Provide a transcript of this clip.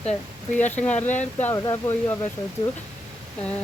പ്രിയേഷൻകാരുടെ അടുത്ത് അവിടെ പോയി അപേക്ഷ വെച്ചു.